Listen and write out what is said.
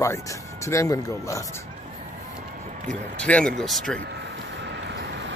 Right. Today I'm going to go left. You know, today I'm going to go straight.